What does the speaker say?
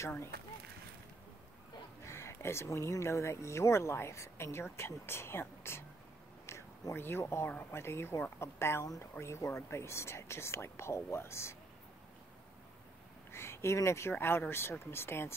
Journey is when you know that your life and you're content where you are, whether you are abound or you are abased, just like Paul was. Even if your outer circumstances